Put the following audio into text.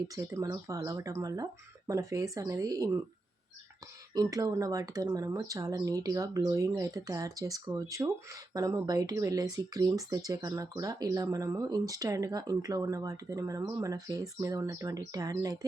Tips అయితే మనం follow అవ్వటం వల్ల మన ఫేస్ అనేది ఇంట్లో ఉన్న వాటితో మనము చాలా నీట్గా గ్లోయింగ్ అయితే తయారు చేసుకోవచ్చు. మనము బయటికి వెళ్ళేసి క్రీమ్స్ తెచ్చే కన్నా కూడా ఇలా మనము ఇన్స్టాంట్గా ఇంట్లో ఉన్న వాటితోనే మనము మన ఫేస్ మీద ఉన్నటువంటి ట్యాన్ అయితే.